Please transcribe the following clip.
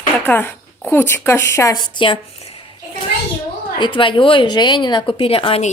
Така кучка счастья. Это мое. И твое, и Женина купили Ане.